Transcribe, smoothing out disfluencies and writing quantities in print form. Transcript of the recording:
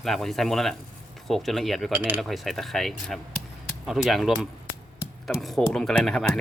ลาบก็ใส่หมดแล้วแหละโขลกจนละเอียดไปก่อนเนี่ยแล้วค่อยใส่ตะไคร้นะครับ เอาทุกอย่างรวม ตำโขลกรวมกันเลยนะครับ